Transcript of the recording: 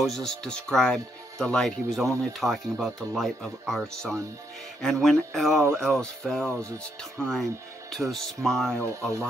Moses described the light, he was only talking about the light of our sun. And when all else fails, it's time to smile.